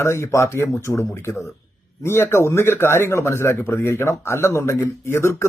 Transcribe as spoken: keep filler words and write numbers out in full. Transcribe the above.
ഈ പാർട്ടിയെ മുച്ചൂട് മുടിക്കുന്നത്. നീയൊക്കെ ഒന്നുകിൽ കാര്യങ്ങൾ മനസ്സിലാക്കി പ്രതികരിക്കണം, അല്ലെന്നുണ്ടെങ്കിൽ എതിർക്കുന്ന.